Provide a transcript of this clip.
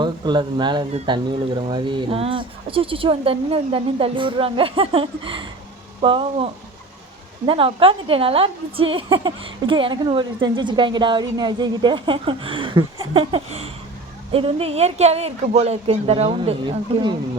குகைக்குள்ள மேலே இருந்து தண்ணி விழுகிற மாதிரி இருந்துச்சு. அச்சோ, அந்த அண்ணன் தள்ளி விட்றாங்க, பாவம். இந்த நான் உட்காந்துட்டேன், நல்லா இருந்துச்சு. விஜய் எனக்குன்னு ஒரு செஞ்சு வச்சிருக்காங்கடா அப்படின்னு விஜய் கிட்ட. இது வந்து இயற்கையாகவே இருக்கு போல இருக்கு இந்த ரவுண்டு. எப்படி?